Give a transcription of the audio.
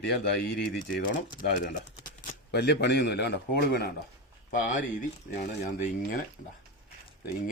ദാ ഈ രീതി ചെയ്തോണം. ദാ ഇത് കണ്ടോ, വലിയ പണിയൊന്നുമില്ല കണ്ടോ, ഹോള് വീണ കണ്ടോ. അപ്പോൾ ആ രീതി ഞാൻ ദേ ഇങ്ങനെ കണ്ടോ, ദേ ഇങ്ങനെ.